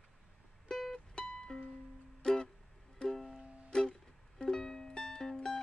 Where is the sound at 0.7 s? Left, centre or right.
Centre.